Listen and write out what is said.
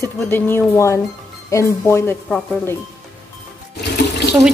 It with the new one and boil it properly. So we